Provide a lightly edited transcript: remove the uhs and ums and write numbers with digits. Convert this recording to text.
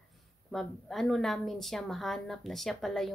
Ano namin siya mahanap na siya pala yung